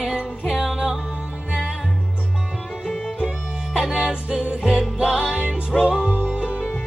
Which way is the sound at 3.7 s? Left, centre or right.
Centre.